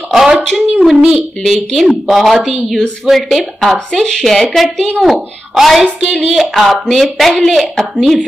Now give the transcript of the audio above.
और चुन्नी मुन्नी लेकिन बहुत ही यूजफुल टिप आपसे शेयर करती हूँ। और इसके लिए आपने पहले अपनी